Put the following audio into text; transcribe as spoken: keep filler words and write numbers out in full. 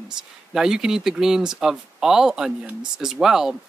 Now you can eat the greens of all onions as well.